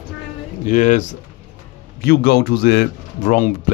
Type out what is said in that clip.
Really? Yes. You go to the wrong place.